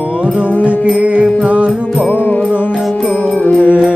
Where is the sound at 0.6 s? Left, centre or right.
Right.